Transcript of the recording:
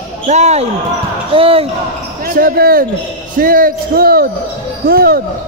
9, 8, 7, 6, good, good.